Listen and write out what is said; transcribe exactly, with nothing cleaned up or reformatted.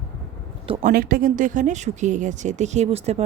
তো অনেকটা কিন্তু এখানে শুকিয়ে গেছে, দেখেই বুঝতে পার।